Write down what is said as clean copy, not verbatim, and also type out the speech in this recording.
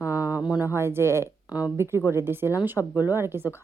মনে হয় যে বিক্রি করে দিছিলাম সবগুলো, আর কিছু।